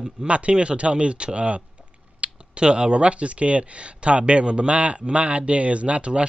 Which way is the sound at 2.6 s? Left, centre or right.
Right.